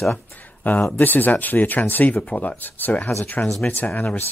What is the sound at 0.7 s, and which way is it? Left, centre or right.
Speech, left.